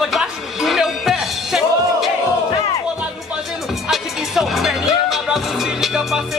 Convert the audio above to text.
Debaixo do meu pé. Chegou bolado fazendo a dicção. Perninha mais bravo, se liga, parceiro.